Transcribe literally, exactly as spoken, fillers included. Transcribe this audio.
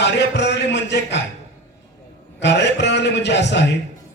कार्यप्रणाली म्हणजे काय? कार्यप्रणाली म्हणजे असं आहे.